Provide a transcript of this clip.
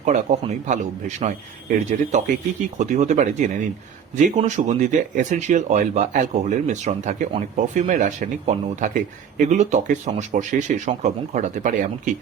করা কখনোই ভালো অভ্যেস নয়। এর জেরে ত্বকে কি কি ক্ষতি হতে পারে জেনে নিন। যে কোনো সুগন্ধিতে এসেনশিয়াল অয়েল বা অ্যালকোহলের মিশ্রণ থাকে। অনেক পারফিউমে রাসায়নিক পণ্যও থাকে। এগুলো ত্বকের সংস্পর্শে এসে সংক্রমণ ঘটাতে পারে, এমনকি।